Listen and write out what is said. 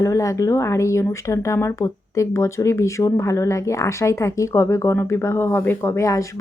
লাগলো। আর এই অনুষ্ঠানটা আমার প্রত্যেক বছরই ভীষণ ভালো লাগে, আশায় থাকি কবে গণবিবাহ হবে, কবে আসবো।